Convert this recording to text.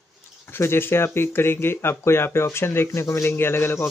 सो जैसे आप ये करेंगे आपको यहाँ पे ऑप्शन देखने को मिलेंगे, अलग अलग।